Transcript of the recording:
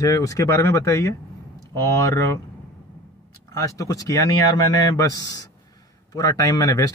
उसके बारे में बताइए। और आज तो कुछ किया नहीं यार मैंने, बस पूरा टाइम मैंने वेस्ट।